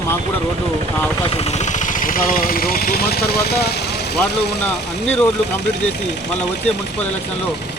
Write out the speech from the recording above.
మాకు కూడా రోడ్లు అవకాశం ఉంది. ఒక 2 మంత్స్ తర్వాత వార్డులో ఉన్న అన్ని రోడ్లు కంప్లీట్ చేసి మళ్ళీ వచ్చే మున్సిపల్ ఎలక్షన్లో.